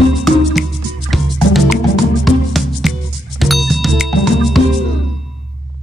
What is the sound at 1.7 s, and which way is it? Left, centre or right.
Music, centre.